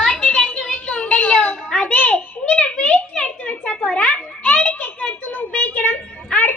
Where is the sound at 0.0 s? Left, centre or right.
Centre.